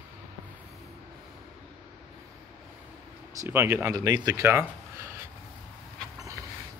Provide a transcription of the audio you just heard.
See if I can get underneath the car.